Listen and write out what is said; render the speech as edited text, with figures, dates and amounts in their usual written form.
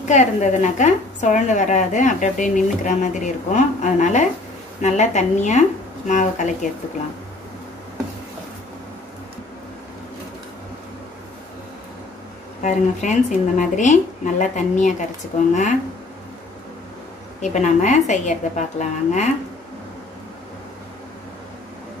திக்காக இருந்ததுனாக்கா சுழண்டு வராது, அப்படி அப்படியே நின்றுக்கிற மாதிரி இருக்கும். அதனால் நல்லா தண்ணியாக மாவை கலக்கி எடுத்துக்கலாம். பாருங்கள் ஃப்ரெண்ட்ஸ், இந்த மாதிரி நல்லா தண்ணியாக கரைச்சிக்கோங்க. இப்போ நம்ம செய்யறதை பார்க்கலாம் வாங்க.